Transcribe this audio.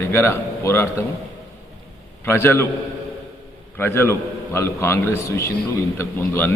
దగ్గర పోరాడతాము. ప్రజలు వాళ్ళు కాంగ్రెస్ చూసిండ్రు, ఇంతకుముందు.